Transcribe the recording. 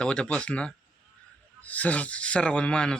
उद्यापासून सर्व माणूस.